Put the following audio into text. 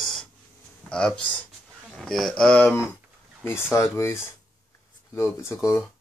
Abs. Yeah, me sideways. A little bit to go.